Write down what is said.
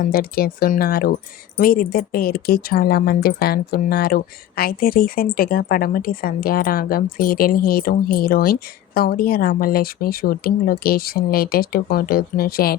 సందడి చేస్తున్నారు. వీరిద్దరి పేరుకి చాలామంది ఫ్యాన్స్ ఉన్నారు. అయితే రీసెంట్గా Padamati Sandhyaragam serial hero heroine Shaurya Ramalakshmi shooting location latest ఫొటోస్ను share.